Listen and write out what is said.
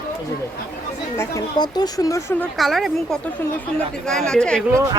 এই যে দেখেন। দেখেন কত সুন্দর সুন্দর কালার এবং কত সুন্দর সুন্দর ডিজাইন আছে। এগুলো।